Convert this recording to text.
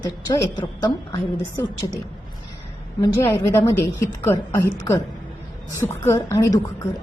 तच्च यत्रोक्तम आयुर्वेदस्य उच्यते. म्हणजे आयुर्वेदामध्ये हितकर, अहितकर, सुखकर आणि दुःखकर.